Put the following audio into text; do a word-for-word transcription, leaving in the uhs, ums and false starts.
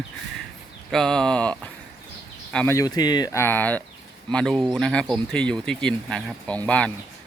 ก็ อ่ามาอยู่ที่อ่ามาดูนะครับผมที่อยู่ที่กินนะครับของบ้าน